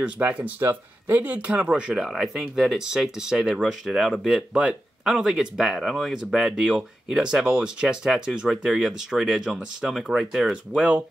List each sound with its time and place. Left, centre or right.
0.0 s speech: centre